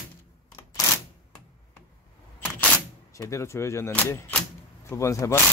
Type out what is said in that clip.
제대로 조여졌는지 두 번, 세 번.